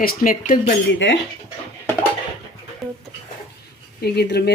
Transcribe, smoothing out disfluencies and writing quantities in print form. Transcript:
ಎಷ್ಟು ಮೆತ್ತಗೆ ಬಂದಿದೆ. ಈಗ ಇದ್ರ ಮೇಲೆ.